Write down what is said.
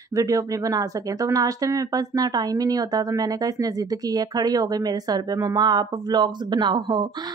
Video अपनी बना सकें। तो नाश्ते में मेरे पास इतना टाइम ही नहीं होता, तो मैंने कहा इसने ज़िद की है, खड़ी हो गई मेरे सर पे, मम्मा आप व्लॉग्स बनाओ।